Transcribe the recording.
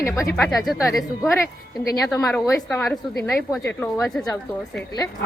ને પછી પાછા જતા રહેશું ઘરે, કેમ કે ત્યાં તો મારો વોઇસ તમારા સુધી નહીં પહોંચે, એટલો અવાજ જ આવતો હશે એટલે.